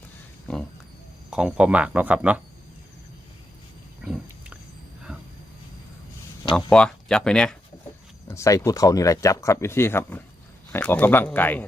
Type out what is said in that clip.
ของพ่อมากเนาะครับเนาะ เอาพอจับไปเนี่ย ใส่ผู้เฒ่านี่แหละจับครับพี่ครับ ให้ออกกำลังกาย